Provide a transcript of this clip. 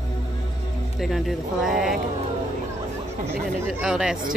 They're going to do the flag. They're going to do, oh, that's too.